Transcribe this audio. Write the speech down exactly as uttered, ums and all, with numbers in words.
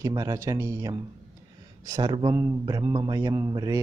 किमरचनीयं। सर्वं ब्रह्ममयं रे।